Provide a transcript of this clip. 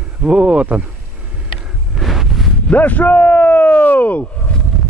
Вот он. Дошел!